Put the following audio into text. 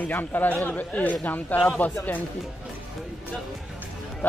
Jamtara railway, Jamtara bus stand की।